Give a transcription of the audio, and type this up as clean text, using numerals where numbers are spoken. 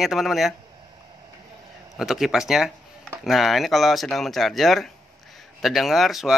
Ya teman-teman ya, untuk kipasnya. Nah, ini kalau sedang mencharger terdengar suara.